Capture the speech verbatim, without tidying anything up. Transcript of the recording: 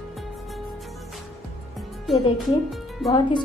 ये देखिए बहुत ही।